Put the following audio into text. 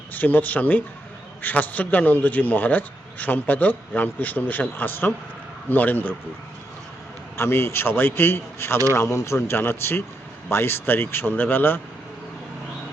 শ্রীমৎ স্বামী শাস্ত্রজ্ঞানন্দজি মহারাজ, সম্পাদক, রামকৃষ্ণ মিশন আশ্রম, নরেন্দ্রপুর। আমি সবাইকেই সাদর আমন্ত্রণ জানাচ্ছি 22 তারিখ সন্ধ্যাবেলা।